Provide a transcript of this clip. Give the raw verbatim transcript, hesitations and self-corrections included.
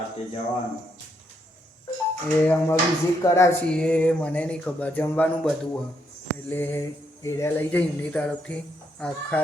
જવાનું. એ અમે વિઝિટ કરાવશી એ મને નહીં ખબર, જમવાનું બધું હોય એટલે એરિયા લઈ જઈ એમની તરફથી આખા.